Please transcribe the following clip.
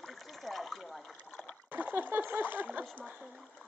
It's just a geologic English muffin.